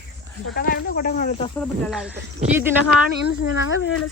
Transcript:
கொட்டங்காய் கொட்டங்காய் தசரப்பட்டு நல்லா இருக்கும். கீர்த்தின காணின்னு செஞ்சாங்க வேலை.